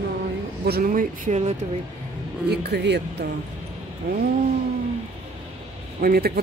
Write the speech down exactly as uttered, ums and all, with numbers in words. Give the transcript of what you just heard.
Боже, ну мой фиолетовый. И Квета. О. Ой, мне так вот.